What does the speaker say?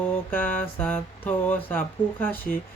Lokā saddo abbhuggacchi.